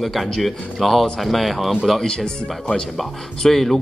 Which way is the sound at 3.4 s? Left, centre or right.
Centre.